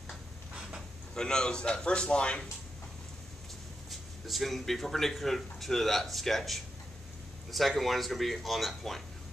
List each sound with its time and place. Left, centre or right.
0.6 s a sound: centre
1.1 s a man's voice: centre
3.9 s speech: centre